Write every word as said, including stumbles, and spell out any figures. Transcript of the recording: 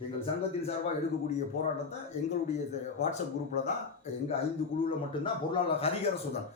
எங்கள் சங்கத்தின் சார்பாக எடுக்கக்கூடிய போராட்டத்தை எங்களுடைய வாட்ஸ்அப் குரூப்பில் தான், எங்கள் ஐந்து குழுவில் மட்டும்தான் பொருளாளர் ஹரிகரசுதன்.